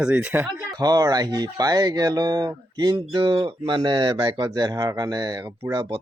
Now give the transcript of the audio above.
এতিয়া ঘৰ আহি পাই গ'লো, কিন্তু মানে বাইকত জেৰ হোৱাৰ কাৰণে পূৰা।